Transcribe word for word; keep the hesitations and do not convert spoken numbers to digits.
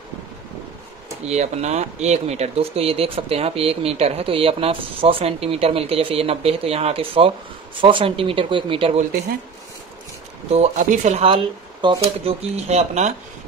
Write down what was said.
ये अपना एक मीटर। दोस्तों ये देख सकते हैं आप, एक मीटर है तो ये अपना सौ सेंटीमीटर मिलके, जैसे ये नब्बे है तो यहाँ आके सौ सौ सेंटीमीटर को एक मीटर बोलते हैं। तो अभी फ़िलहाल टॉपिक जो कि है अपना।